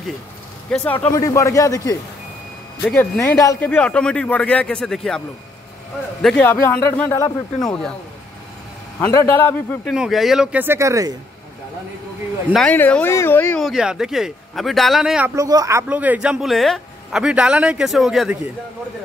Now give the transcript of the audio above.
देखिए कैसे ऑटोमेटिक बढ़ गया, देखिए देखिए नहीं डाल के भी ऑटोमेटिक बढ़ गया कैसे, देखिए आप लोग देखिए अभी 100 में डाला 15 हो गया, 100 डाला अभी 15 हो गया। ये लोग कैसे कर रहे हैं? नहीं नहीं वही हो गया। देखिए अभी डाला नहीं, आप लोग एग्जाम्पल है, अभी डाला नहीं कैसे हो गया देखिए।